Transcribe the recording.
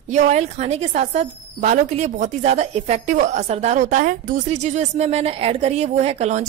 ये ऑयल खाने के साथ साथ बालों के लिए बहुत ही ज्यादा इफेक्टिव और असरदार होता है। दूसरी चीज जो इसमें मैंने ऐड करी है वो है कलौंजी।